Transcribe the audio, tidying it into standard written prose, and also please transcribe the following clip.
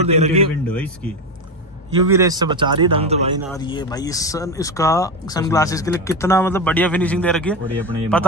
दे रखी है। विंडो है इसकी, यूवी रेस से बचा रही है ढंग तो भाई ना। और ये भाई इसका सनग्लासेस के लिए कितना मतलब बढ़िया फिनिशिंग दे रखी है। और ये अपने पता।